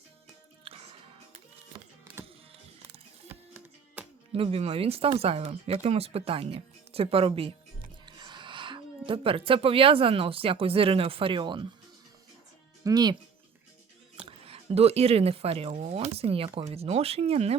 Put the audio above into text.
Любимо, він став зайвим в якомусь питанні. Цей Парубій. Тепер це пов'язано з якось з Іриною Фаріон? Ні. До Ірини Фаріон це ніякого відношення не